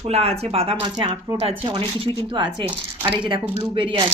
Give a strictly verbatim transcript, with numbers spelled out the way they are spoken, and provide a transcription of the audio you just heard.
ছোলা আছে, বাদাম আছে, আখরোট আছে, অনেক কিছুই কিন্তু আছে। আর এই যে দেখো ব্লুবেরি আছে।